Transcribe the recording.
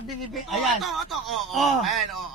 Ayan. Ito, oh. Ayan, oh.